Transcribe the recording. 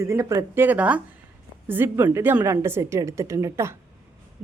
ഇതിന്റെ പ്രത്യേകത സിബുണ്ട്. ഇത് നമ്മൾ 2 സെറ്റ് എടുത്തിട്ടുണ്ട് കേട്ടോ.